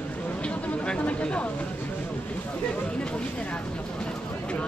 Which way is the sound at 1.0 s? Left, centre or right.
Left.